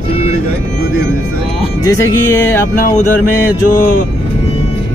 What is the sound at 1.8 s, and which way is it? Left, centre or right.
Speech, centre.